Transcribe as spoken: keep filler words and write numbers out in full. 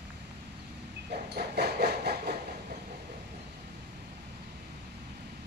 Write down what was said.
(no speech)